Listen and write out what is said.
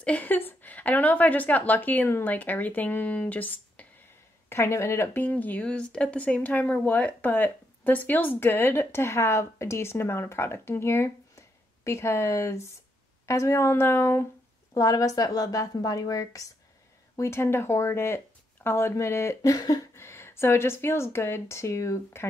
is. I don't know if I just got lucky and like everything just kind of ended up being used at the same time or what, but this feels good to have a decent amount of product in here because, as we all know, a lot of us that love Bath & Body Works, we tend to hoard it, I'll admit it. So it just feels good to kind